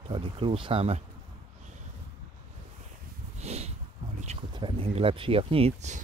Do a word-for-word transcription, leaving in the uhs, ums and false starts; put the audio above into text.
Tady klusáme. Maličko trénink, lepší jak nic.